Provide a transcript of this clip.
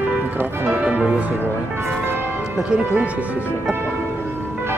Il microfono lo prendo io se vuoi. Lo tieni tu? Sì. Ok.